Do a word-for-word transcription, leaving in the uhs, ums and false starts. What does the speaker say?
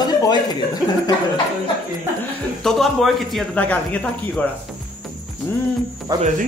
De boi, querido. Todo o amor que tinha da galinha tá aqui agora. Hum, olha, belezinha?